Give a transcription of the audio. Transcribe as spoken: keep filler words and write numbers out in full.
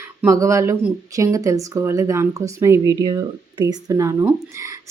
మగవాళ్ళు ముఖ్యంగా తెలుసుకోవాలి. దానికోసమే ఈ వీడియో తీస్తున్నాను.